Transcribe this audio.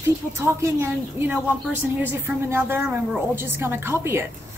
People talking and, you know, one person hears it from another and we're all just going to copy it.